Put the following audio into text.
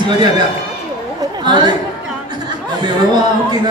嗰啲係咩啊？後邊後邊哇，好勁啊！